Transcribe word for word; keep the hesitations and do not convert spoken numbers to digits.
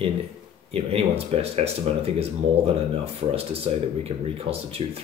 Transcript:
In you know, anyone's best estimate, I think is more than enough for us to say that we can reconstitute.